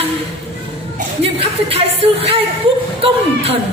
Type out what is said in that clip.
Nghiêm khắc với thái sư khai quốc công thần.